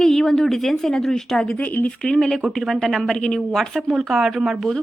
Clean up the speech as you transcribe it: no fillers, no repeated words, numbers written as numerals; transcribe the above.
ಈ ಒಂದು ಡಿಸೈನ್ಸ್ ಏನಾದರೂ ಇಷ್ಟ ಆಗಿದ್ರೆ ಇಲ್ಲಿ ಸ್ಕ್ರೀನ್ ಮೇಲೆ ಕೊಟ್ಟಿರುವಂಥ ನಂಬರ್ಗೆ ನೀವು ವಾಟ್ಸಪ್ ಮೂಲಕ ಆರ್ಡರ್ ಮಾಡ್ಬೋದು.